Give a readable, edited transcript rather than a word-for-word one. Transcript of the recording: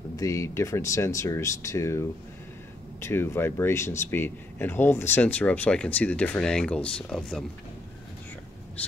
The different sensors to vibration speed, and hold the sensor up so I can see the different angles of them. Sure.